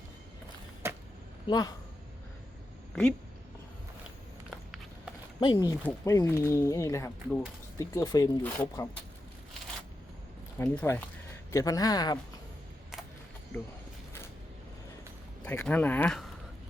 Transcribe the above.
เนาะ กริป ไม่มีผุไม่มีนี่เลยครับ ดูสติ๊กเกอร์เฟรมอยู่ครบครับ อันนี้เท่าไหร่7,500ครับ ดู แท็กหนาๆ